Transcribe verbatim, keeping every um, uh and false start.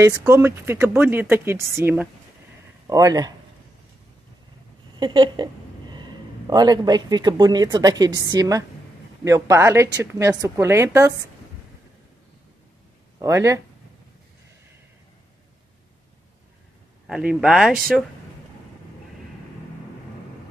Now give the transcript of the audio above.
Como que fica bonito aqui de cima. Olha. Olha como é que fica bonito daqui de cima. Meu pallet com minhas suculentas. Olha. Ali embaixo.